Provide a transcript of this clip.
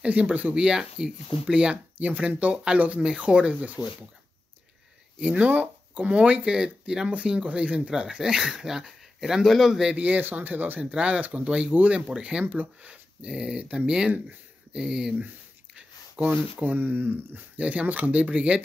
Él siempre subía y cumplía y enfrentó a los mejores de su época. Y no como hoy que tiramos 5 o 6 entradas, ¿eh? O sea, eran duelos de 10, 11, 12 entradas con Dwight Gooden, por ejemplo. También ya decíamos, con Dave Righetti.